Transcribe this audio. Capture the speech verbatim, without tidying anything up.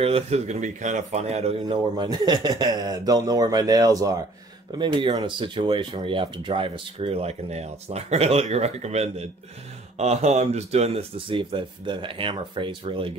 This is gonna be kind of funny. I don't even know where my don't know where my nails are. But maybe you're in a situation where you have to drive a screw like a nail. It's not really recommended. Uh, I'm just doing this to see if the, the hammer face really